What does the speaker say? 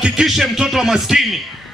Hakikishe mtoto wa maskini.